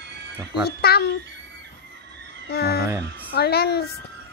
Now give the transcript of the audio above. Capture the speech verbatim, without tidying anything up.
Coklat. Hitam. Nah, Orange. Orange.